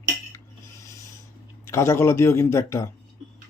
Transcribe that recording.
কাঁচা কলা দিয়েও কিন্তু একটা।